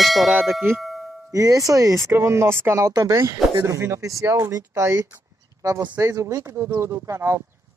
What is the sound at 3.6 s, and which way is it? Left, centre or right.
Speech, right.